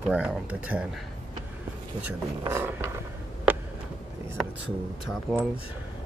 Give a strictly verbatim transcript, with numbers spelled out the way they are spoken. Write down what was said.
Ground, the ten, which are these. These are the two top ones.